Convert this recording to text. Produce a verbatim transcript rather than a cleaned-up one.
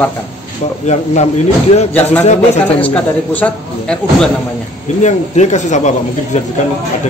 Pak, yang enam ini dia yang enam ini karena S K dari pusat, R U dua namanya. Ini yang dia kasus apa, Pak? Mungkin bisa diberikan ada.